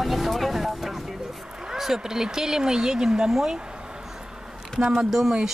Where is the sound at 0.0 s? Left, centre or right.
Centre.